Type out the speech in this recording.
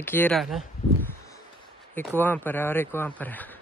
एक ये रहा ना, एक वहाँ पर है और एक वहाँ पर है।